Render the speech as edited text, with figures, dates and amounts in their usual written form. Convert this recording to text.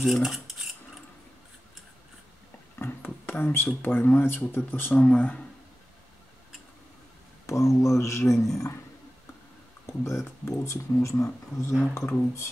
Деле. Пытаемся поймать вот это самое положение, куда этот болтик нужно закрутить.